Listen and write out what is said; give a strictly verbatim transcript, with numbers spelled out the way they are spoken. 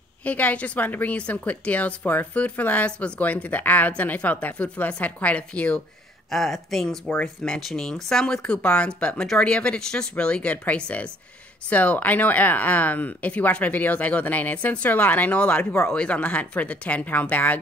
Hey guys, just wanted to bring you some quick deals for Food for Less. Was going through the ads and I felt that Food for Less had quite a few uh, things worth mentioning. Some with coupons, but majority of it, it's just really good prices. So I know uh, um, if you watch my videos, I go to the ninety-nine cent store a lot, and I know a lot of people are always on the hunt for the ten pound bag.